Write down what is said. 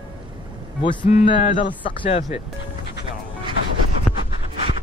بوسنا هذا لصق شافي.